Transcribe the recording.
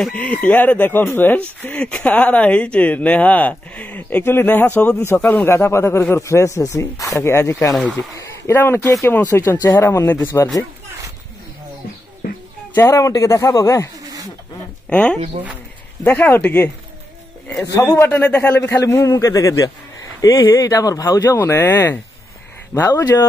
ଇଆଡ଼େ ଦେଖ ଫ୍ରେଣ୍ଡସ୍, କାଣା ହେଇଛେ ନେହା। ଆକ୍ଚୁଆଲି ନେହା ସବୁଦିନ ସକାଳୁ ଗାଧା ପାଧା କରି କରି ଫ୍ରେଶ ହେସି, ବାକି ଆଜି କାଣା ହେଇଛେ? ଇଟା ମାନେ କିଏ କିଏ ମାନେ ଶୋଇଛନ୍, ଚେହେରା ମାନେ ନାଇଁ ଦିଶବାର ଯେ। ଚେହେରା ମାନେ ଟିକେ ଦେଖାବ କେ? ଦେଖାଅ ଟିକେ। ସବୁ ବାଟେ ନାଇଁ ଦେଖାଲେ ବି ଖାଲି ମୁହଁ କେ ଦେଖେଇ ଦିଅ। ଏ ହେ, ଇଟା ଆମର ଭାଉଜ ମାନେ। ଭାଉଜ।